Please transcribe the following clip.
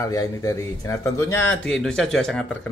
Ya, ini dari Cina. Tentunya di Indonesia juga sangat terkenal.